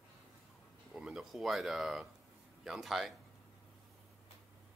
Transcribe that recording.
我们的户外的阳台。